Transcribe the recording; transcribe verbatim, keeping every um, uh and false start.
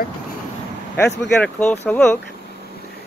As we get a closer look,